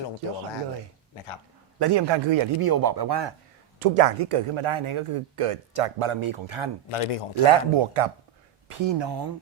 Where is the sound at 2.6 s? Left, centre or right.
Right.